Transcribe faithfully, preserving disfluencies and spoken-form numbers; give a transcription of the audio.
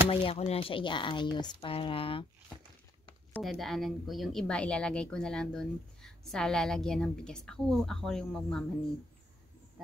Mamaya ko na lang siya iaayos para dadaanan ko. Yung iba, ilalagay ko na lang doon sa lalagyan ng bigas. Ako, ako yung magmamani.